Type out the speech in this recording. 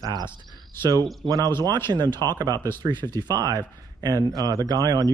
Fast. So when I was watching them talk about this 355 and the guy on